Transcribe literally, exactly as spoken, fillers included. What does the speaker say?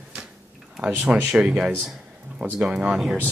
I just want to show you guys what's going on here.